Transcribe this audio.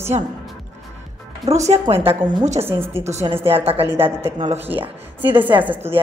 Rusia cuenta con muchas instituciones de alta calidad y tecnología. Si deseas estudiar